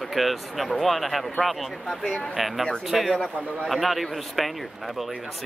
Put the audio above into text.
Because number one, I have a problem, and number two, I'm not even a Spaniard, and I believe in